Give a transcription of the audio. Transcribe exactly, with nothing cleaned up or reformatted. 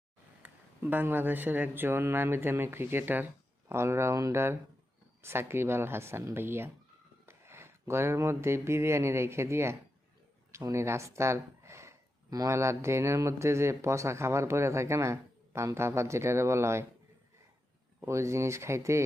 বাংলাদেশের একজন নামি দামি ক্রিকেটার, অলরাউন্ডার সাকিব আল হাসান ভাইয়া ঘরের মধ্যে বিরিয়ানি রেখে দিয়া উনি রাস্তার ময়লা ড্রেনের মধ্যে যে পচা খাবার পড়ে থাকে না, পান্তা ভাত যেটারে বলা হয়, ওই জিনিস খাইতে।